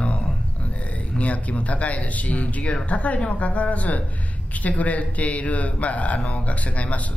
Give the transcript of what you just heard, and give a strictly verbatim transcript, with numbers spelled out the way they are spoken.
の入学金も高いですし、うん、授業料も高いにもかかわらず来てくれている、まあ、あの学生がいます。